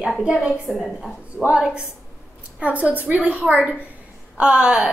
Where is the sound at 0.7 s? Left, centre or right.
Centre.